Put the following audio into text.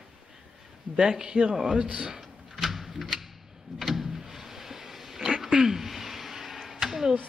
Backyard. A little.